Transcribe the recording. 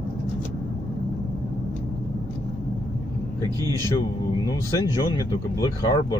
Какие еще? Ну, Сент-Джон мне только, Блэк Харбор.